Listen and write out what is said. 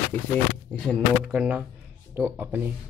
इसे नोट करना। तो अपने।